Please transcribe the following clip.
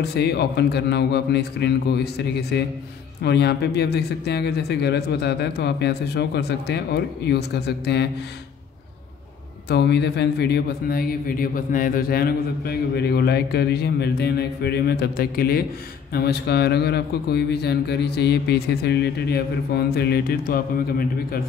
से ही ओपन करना होगा अपनी स्क्रीन को इस तरीके से। और यहाँ पे भी आप देख सकते हैं, अगर जैसे गलत बताता है तो आप यहाँ से शो कर सकते हैं और यूज़ कर सकते हैं। तो उम्मीद है फ्रेंड्स वीडियो पसंद आएगी। वीडियो पसंद आए तो चैनल को सब्सक्राइब, वीडियो को लाइक कर दीजिए। मिलते हैं नेक्स्ट वीडियो में, तब तक के लिए नमस्कार। अगर आपको कोई भी जानकारी चाहिए पीसी से रिलेटेड या फिर फ़ोन से रिलेटेड तो आप हमें कमेंट भी कर सकते हैं।